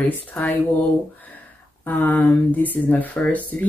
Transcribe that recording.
Grace Taiwo. This is my first